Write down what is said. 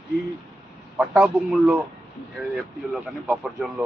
ఈ పట్టా భూముల్లో ఎఫ్టీఎల్లో కానీ బఫర్ జోన్లో.